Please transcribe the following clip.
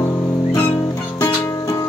(no speech)